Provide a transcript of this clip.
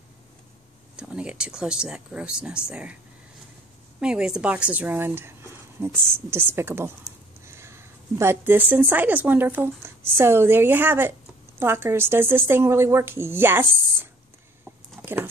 Don't want to get too close to that grossness there. Anyways, the box is ruined. It's despicable. But this inside is wonderful. So there you have it, Blockers. Does this thing really work? Yes. Get off.